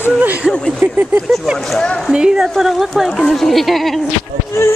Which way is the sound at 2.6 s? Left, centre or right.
Centre.